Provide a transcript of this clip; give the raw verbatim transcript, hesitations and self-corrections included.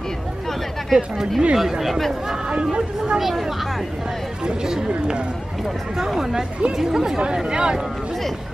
像个鱼一样。刚我呢，已经很久了。不是。